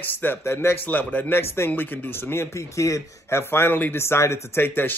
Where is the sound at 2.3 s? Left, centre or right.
Left.